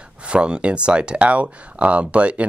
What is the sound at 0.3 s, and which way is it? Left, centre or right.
Speech, right.